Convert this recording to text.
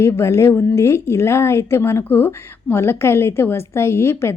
భలే ఉంది. ఇలా అయితే మనకు ములక్కాయలు అయితే వస్తాయి.